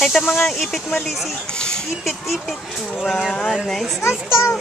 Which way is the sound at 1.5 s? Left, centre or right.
Centre.